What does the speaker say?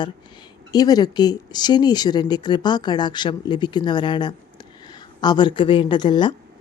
ഇവരൊക്കെ ശനീശ്വരന്റെ കൃപാകടാക്ഷം ലഭിക്കുന്നവരാണ്. അവർക്ക് വേണ്ടതെല്ലാം.